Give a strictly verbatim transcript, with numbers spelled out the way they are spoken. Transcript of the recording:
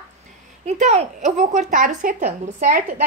Então, eu vou cortar os retângulos, certo?